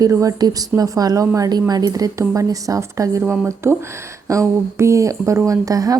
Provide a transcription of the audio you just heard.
ಇರುವ ಟಿಪ್ಸ್ನ ಫಾಲೋ ಮಾಡಿ ಮಾಡಿದರೆ ತುಂಬಾ ಸಾಫ್ಟಾಗಿರುವ ಮತ್ತು ಉಬ್ಬಿ ಬರುವಂತಹ.